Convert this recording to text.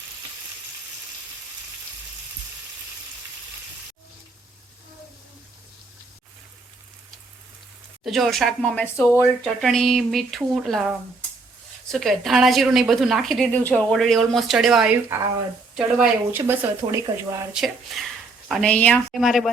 તો જો શાકમાં મેં સોલ્ટ, ચટણી, મીઠું, શું કહેવાય, ધાણા જીરું ને એ બધું નાખી દીધું છે. ઓલરેડી ઓલમોસ્ટ ચડવા આવ્યું, ચડવા એવું છે, બસ હવે થોડીક જ વાર છે. અને અહીંયા મારે.